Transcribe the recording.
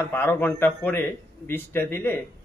12 ঘন্টা পরে বীজটা দিলে।